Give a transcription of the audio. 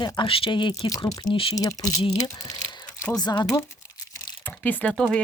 А ще які крупніші є події позаду. Після того, як